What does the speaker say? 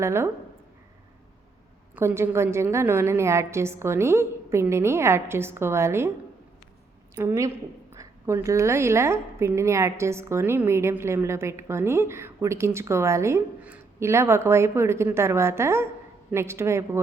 కొంచెం కొంచెంగా నూనెని యాడ్ చేసుకొని పిండిని యాడ్ చేసుకోవాలి. అన్ని గుంటలలో ఇలా పిండిని యాడ్ చేసుకొని మీడియం ఫ్లేమ్లో పెట్టుకొని ఉడికించుకోవాలి. ఇలా ఒకవైపు ఉడికిన తర్వాత నెక్స్ట్ వైపు.